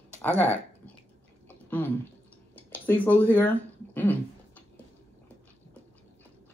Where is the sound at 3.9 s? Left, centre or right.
Centre.